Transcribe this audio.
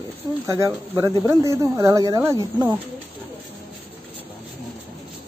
Itu kagak berhenti-berhenti itu, ada lagi, penuh.